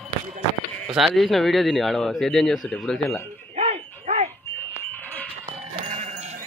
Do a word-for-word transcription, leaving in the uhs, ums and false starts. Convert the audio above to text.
ఒకసారి తీసిన వీడియో దీన్ని ఆడ సేద్యం చేస్తుంటే ఇప్పుడు.